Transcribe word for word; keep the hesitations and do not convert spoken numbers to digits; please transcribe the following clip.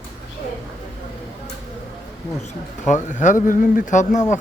Ta- Her birinin bir tadına bak.